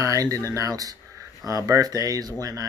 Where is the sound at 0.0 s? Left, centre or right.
Right.